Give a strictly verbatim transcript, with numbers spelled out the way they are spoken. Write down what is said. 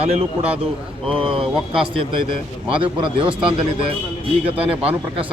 ಶಾಲೆಯಲ್ಲೂ ಕೂಡ ಅದು ಆ, ವಕ್ಫ್ ಆಸ್ತಿ ಅಂತ ಇದೆ. ಮಹದೇವಪುರ ದೇವಸ್ಥಾನದಲ್ಲಿದೆ. ಈಗ ತಾನೇ ಭಾನುಪ್ರಕಾಶ್.